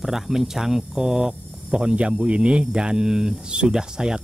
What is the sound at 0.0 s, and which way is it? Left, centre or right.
Speech, centre.